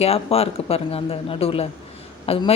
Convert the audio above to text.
கேப்பாக இருக்குது பாருங்கள் அந்த நடுவில். அது மாதிரி.